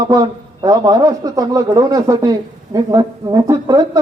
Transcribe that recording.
आपण हा महाराष्ट्र चांगला घडवण्यासाठी निश्चित प्रयत्न.